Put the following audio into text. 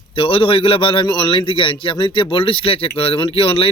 তো ও দেখো, এগুলা বাল্ব আমি অনলাইন থেকে আনছি। আপনি তে ভোল্টেজ কিলা চেক করা, যেমন কি অনলাইন।